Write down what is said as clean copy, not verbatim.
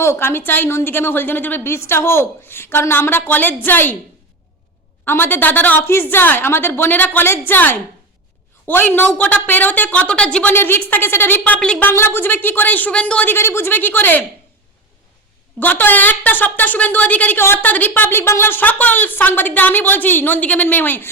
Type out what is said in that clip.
হোক, আমি চাই নন্দীগ্রামে হলদিয়া নদীর ব্রিজটা হোক, কারণ আমরা কলেজ যাই, আমাদের দাদারা অফিস যায়, আমাদের বোনেরা কলেজ যায়। ওই নৌকোটা পেরোতে কতটা জীবনের রিস্ক থাকে সেটা রিপাবলিক বাংলা বুঝবে কি করে, শুভেন্দু অধিকারী বুঝবে কি করে? গত একটা সপ্তাহ শুভেন্দু অধিকারীকে, অর্থাৎ রিপাবলিক বাংলার সকল সাংবাদিকদের আমি বলছি নন্দীগ্রামের মেয়ে হয়ে,